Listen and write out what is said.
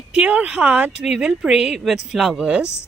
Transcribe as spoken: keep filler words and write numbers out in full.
Pure heart, we will pray with flowers.